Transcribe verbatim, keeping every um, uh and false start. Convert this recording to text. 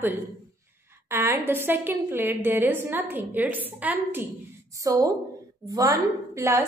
And the second plate there is nothing, it's empty. So one plus